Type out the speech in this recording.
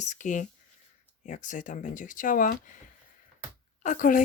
Jak sobie tam będzie chciała. A kolejny.